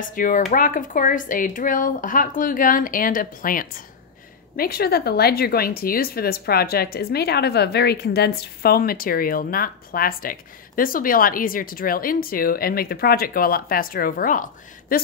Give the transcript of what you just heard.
Your rock, of course, a drill, a hot glue gun, and a plant. Make sure that the ledge you're going to use for this project is made out of a very condensed foam material, not plastic. This will be a lot easier to drill into and make the project go a lot faster overall. This